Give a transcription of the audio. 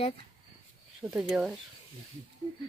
Что ты делаешь?